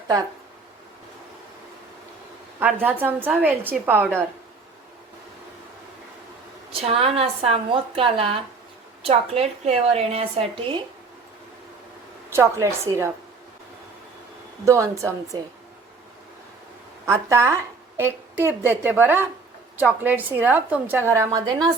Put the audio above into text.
अर्धा चमचा वेलची पावडर. छान असा मोदकाला चॉकलेट फ्लेवर येण्यासाठी चॉकलेट सिरप 2 चमचे. आता एक टीप देते बरं, चॉकलेट सिरप तुमच्या घरामध्ये.